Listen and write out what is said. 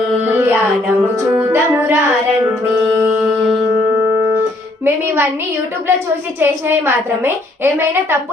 కళ్యాణము చూదమురారండి. మేము ఇవన్నీ యూట్యూబ్లో చూసి చేసినవి మాత్రమే. ఏమైనా తప్పు.